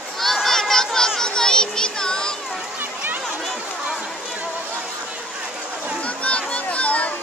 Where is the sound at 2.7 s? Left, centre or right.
Right.